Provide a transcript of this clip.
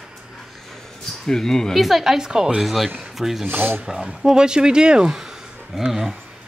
He was moving. He's like ice cold. But he's like freezing cold probably. Well, what should we do? I don't know.